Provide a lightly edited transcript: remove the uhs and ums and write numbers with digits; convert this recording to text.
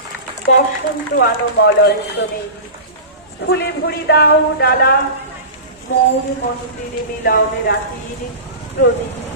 বসন্ত আনো মলয় সমীর, ফুলে ভরি দাও ডালা, মোর মন্দিরে মিলন রাতির প্রদীপ।